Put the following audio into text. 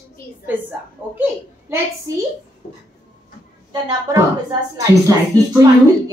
Pizza. Pizza. Okay. Let's see the number of pizza slices Three slices for you.